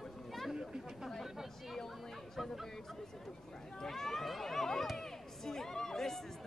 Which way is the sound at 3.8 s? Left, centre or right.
Centre.